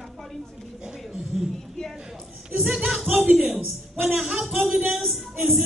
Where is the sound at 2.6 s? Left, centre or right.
Centre.